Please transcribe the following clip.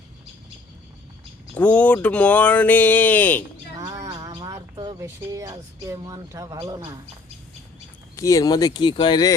Good morning. না, আমার তো বেশি আজকে মনটা ভালো না। কি এর মধ্যে কি কয় রে?